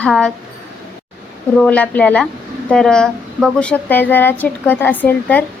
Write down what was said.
हा रोल आपल्याला. तर बघू शकताय, जरा चिटकत असेल तर.